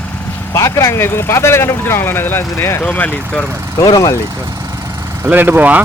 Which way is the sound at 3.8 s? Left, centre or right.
Left.